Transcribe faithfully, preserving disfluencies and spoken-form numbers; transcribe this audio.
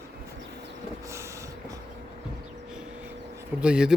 Burada yedi.